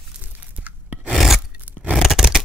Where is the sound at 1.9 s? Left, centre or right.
Centre.